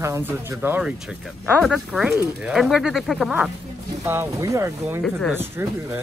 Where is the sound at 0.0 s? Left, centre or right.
Centre.